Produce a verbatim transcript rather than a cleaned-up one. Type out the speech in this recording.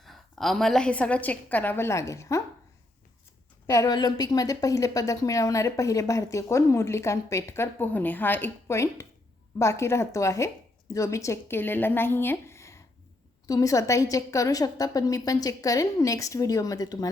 मला हे सगळं चेक करावं लागेल. हां, पॅराऑलिम्पिकमध्ये पहिले पदक मिळवणारे पहिले भारतीय कोण? मुरलीकांत पेटकर, पोहणे. हा एक पॉईंट बाकी राहतो आहे जो मी चेक केलेला नाही आहे. तुम्ही स्वतःही चेक करू शकता, पण मी पण चेक करेल नेक्स्ट व्हिडिओमध्ये तुम्हाला.